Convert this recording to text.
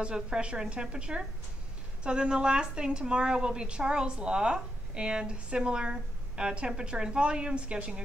With pressure and temperature. So then the last thing tomorrow will be Charles' law and similar temperature and volume, sketching a